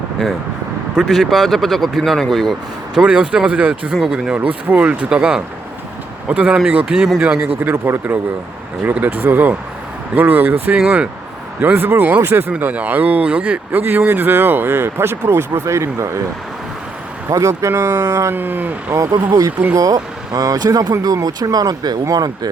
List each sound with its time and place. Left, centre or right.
0.9 s speech: centre
2.9 s speech: centre
3.9 s speech: centre
4.4 s speech: right
6.9 s speech: centre
7.2 s speech: centre
7.6 s speech: right
13.7 s speech: right
17.2 s speech: right
18.3 s speech: right
19.7 s speech: right